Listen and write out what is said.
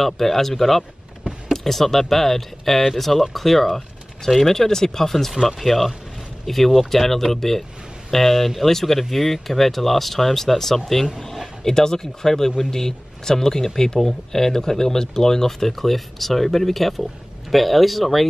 Up, but as we got up, it's not that bad, and it's a lot clearer. So you're meant to be able to see puffins from up here if you walk down a little bit, and at least we got a view compared to last time, so that's something. It does look incredibly windy, because I'm looking at people and they look like they're almost blowing off the cliff, so you better be careful. But at least it's not raining.